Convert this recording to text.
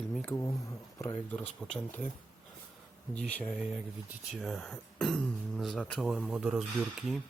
Filmiku projekt rozpoczęty. Dzisiaj, jak widzicie, zacząłem od rozbiórki.